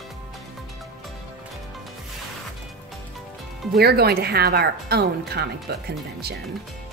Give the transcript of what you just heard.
We're going to have our own comic book convention.